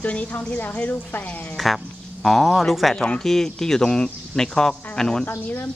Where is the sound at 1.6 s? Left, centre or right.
Centre.